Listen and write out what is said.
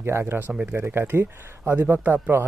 आग्रह समेत गरेका थिए। अधिवक्ता।